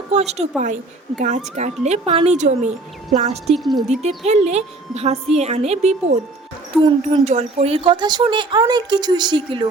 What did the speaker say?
কষ্ট পায়। গাছ কাটলে পানি জমে, প্লাস্টিক নদীতে ফেললে ভাসিয়ে আনে বিপদ। টুনটুন জলপরীর কথা শুনে অনেক কিছুই শিখলো।